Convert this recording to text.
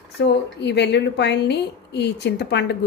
So ఈ వెల్లుల్లిపాయల్ని ఈ చింతపండు.